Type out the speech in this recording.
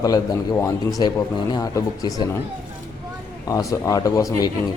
లేదు, దానికి vomitings అయిపోతున్నాయని auto book చేశాను. ఆటో కోసం వెయిటింగ్.